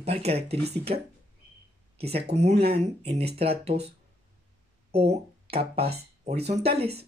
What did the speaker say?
Característica que se acumulan en estratos o capas horizontales.